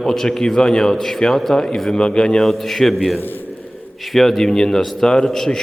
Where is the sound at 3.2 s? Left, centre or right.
Left.